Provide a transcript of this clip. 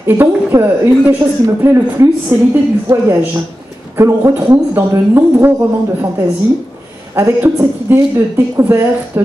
Et donc, une des choses qui me plaît le plus, c'est l'idée du voyage, que l'on retrouve dans de nombreux romans de fantasy, avec toute cette idée de découverte,